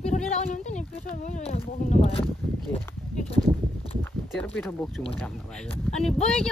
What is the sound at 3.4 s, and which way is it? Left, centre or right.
Speech, right.